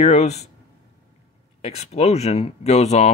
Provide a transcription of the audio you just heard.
Heroes Explosion goes off.